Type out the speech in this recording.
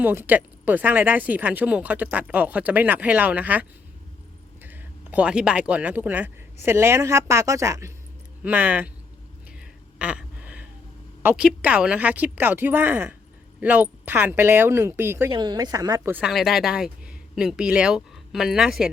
โมงที่จะเปิดสร้างรายได้ 4,000 ชั่วโมงเขาจะตัดออกเขาจะไม่นับให้เรานะคะ ขออธิบายก่อนนะทุกคนนะ เสร็จแล้วนะคะปาก็จะ มา อ่ะ เอาคลิปเก่านะคะ คลิปเก่าที่ว่า เราผ่านไปแล้ว1ปีก็ยังไม่สามารถเปิดสร้างรายได้ได้1ปีแล้วมันน่าเสีย